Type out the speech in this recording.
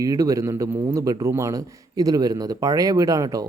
വീട് വരുന്നുണ്ട്. 3 ബെഡ്റൂമാണ് ഇതിൽ വരുന്നത്. പഴയ വീടാണ് കേട്ടോ.